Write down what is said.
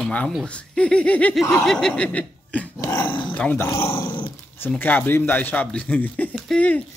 Mas, moço. Então me dá. Você não quer abrir, me dá, deixa eu abrir.